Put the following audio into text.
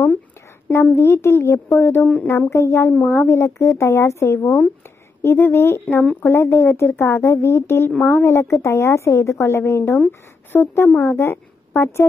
நம் வீட்டில் எப்பொழுதும் நம் கையால் மாவிளக்கு தயார் செய்வோம். இதுவே நம் குலதெய்வத்திற்காக வீட்டில் மாவிளக்கு தயார் செய்து கொள்ள வேண்டும். சுத்தமாக பச்சை.